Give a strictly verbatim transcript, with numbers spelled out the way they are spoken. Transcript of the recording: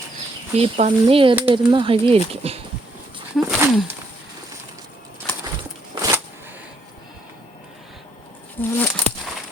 ഈ പന്നി കയറി വരുന്ന വഴിയായിരിക്കും. അങ്ങനെ.